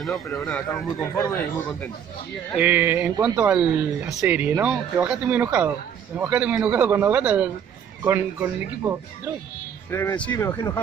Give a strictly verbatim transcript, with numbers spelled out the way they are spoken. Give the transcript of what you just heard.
¿No? Pero nada, estamos muy conformes y muy contentos. Eh, en cuanto a la serie, ¿no? Te bajaste muy enojado. Te bajaste muy enojado cuando bajaste con, con el equipo. Sí, me bajé enojado.